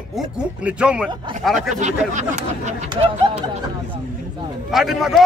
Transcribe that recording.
Huku nichomwe haraka serikali. Ati.